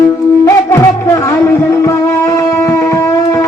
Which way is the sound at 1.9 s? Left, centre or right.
Left.